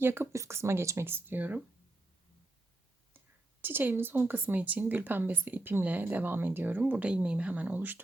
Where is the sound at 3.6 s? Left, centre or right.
Right.